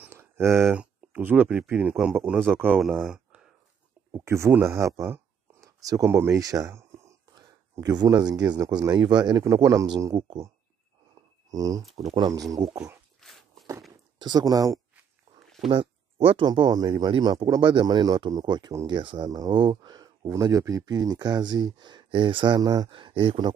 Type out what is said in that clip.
Uzuri wa pilipili ni kwamba unaweza ukawa ukivuna hapa, sio kwamba umeisha. Ukivuna zingine zinakuwa zinaiva, yani kunakuwa na mzunguko. Kunakuwa na mzunguko. Sasa kuna watu ambao wamelimalima hapo, kuna baadhi ya maneno watu wamekuwa wakiongea sana. Oh, uvunaji wa pilipili ni kazi sana, kuna.